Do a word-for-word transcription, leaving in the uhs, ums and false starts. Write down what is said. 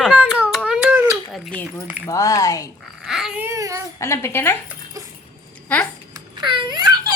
అది good bye. అన్నం పెట్టానా? ఆ?